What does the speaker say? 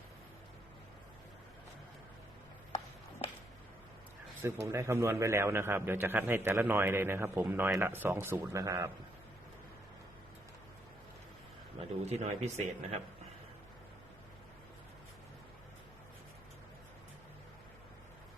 ซึ่งผมได้คำนวณไว้แล้วนะครับ เดี๋ยวจะคัดให้แต่ละนอยเลยนะครับ ผมนอยละ2สูตรนะครับ มาดูที่นอยพิเศษนะครับ